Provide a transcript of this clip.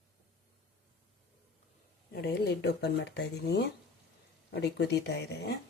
ನೋಡಿ, lid open ಮಾಡ್ತಾಯಿದ್ದೀನಿ. ನೋಡಿ, ಕುದೀತಾ ಇದೆ.